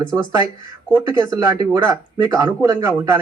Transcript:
కలిసి వస్తాయి. కోర్టు కేసులు లాంటివి కూడా మీకు అనుకూలంగా ఉంటాయి.